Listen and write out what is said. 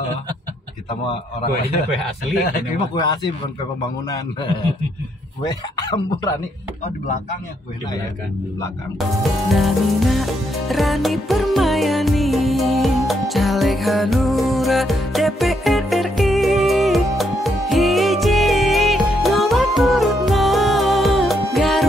Kita mah orang Kuenya kue asli. Ini mah kue asli, bukan kue pembangunan. Kue Ambu Rani. Oh, di belakang ya kue Di belakang. Di belakang. Namina Rani Permayani, caleg Hanura DPR RI. Hiji nomor urutna.